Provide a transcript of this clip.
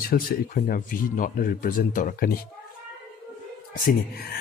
से अखोइना V not na represent तौरकनी सिनी।